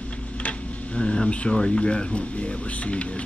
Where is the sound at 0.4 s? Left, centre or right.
Left.